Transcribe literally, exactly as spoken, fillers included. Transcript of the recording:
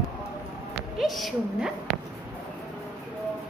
এ সোনা।